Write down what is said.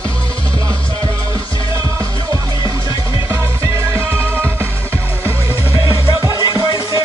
Black tarantula, you want me inject me bacteria. Me make your body going.